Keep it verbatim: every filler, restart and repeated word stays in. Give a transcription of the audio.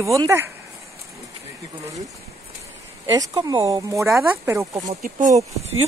Bunda. ¿Qué color es? Es como morada, pero como tipo fuchsia.